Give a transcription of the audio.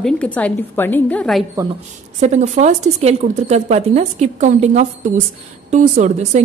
அப்படின்னு kids identify பண்ணி இங்கே ரைட் பண்ணும். ஸோ இப்போ இங்கே ஃபர்ஸ்ட் ஸ்கேல் கொடுத்துருக்கிறது பார்த்தீங்கன்னா skip counting of twos ஓடுது. ஸோ.